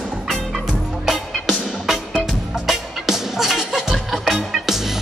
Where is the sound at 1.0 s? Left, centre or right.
Centre.